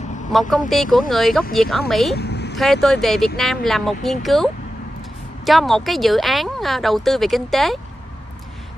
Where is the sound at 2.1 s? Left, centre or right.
Left.